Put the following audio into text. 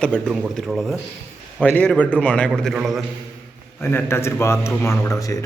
Bedroom കൊടുത്തിട്ടുള്ളത്. വലിയൊരു ബെഡ്റൂമാണ് കൊടുത്തിട്ടുള്ളത്. അതിന് അറ്റാച്ച്ഡ് ബാത്റൂമാണ് ഇവിടെ ചെയ്തിട്ടുള്ളത്.